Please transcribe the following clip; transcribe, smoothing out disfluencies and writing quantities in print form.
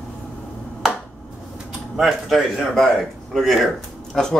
Mashed potatoes in a bag. Look at here. That's what.